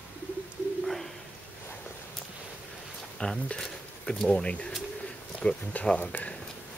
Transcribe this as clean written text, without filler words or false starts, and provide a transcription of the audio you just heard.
And good morning, guten Tag.